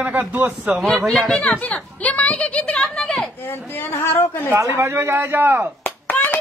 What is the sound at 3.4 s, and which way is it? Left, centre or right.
Speech, left.